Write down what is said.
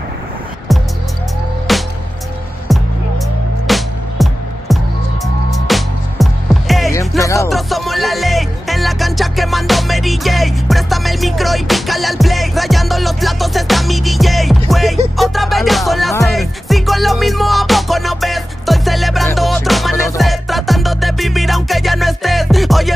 Ey, nosotros somos la ley. En la cancha quemando Mary J. Préstame el micro y pícale al play. Rayando los platos está mi DJ, wey. Otra vez ya son las 6. Sigo lo mismo, ¿a poco no ves? Estoy celebrando otro amanecer, tratando de vivir aunque ya no estés. Oye.